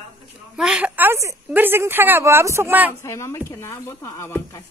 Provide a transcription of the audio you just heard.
Ma, abo birjik thanga bo, abo sukma. Saima mai khena bo to awang kaisa.